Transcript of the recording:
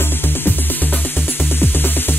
(no speech)